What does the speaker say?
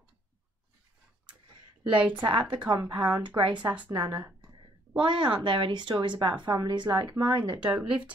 Later at the compound, Grace asked Nana, "Why aren't there any stories about families like mine that don't live